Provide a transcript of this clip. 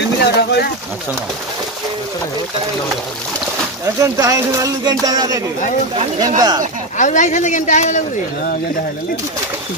ଗେଣ୍ଟା ହେଇଗଲା। ହଁ, ଗେଣ୍ଟା ହେଇଗଲା।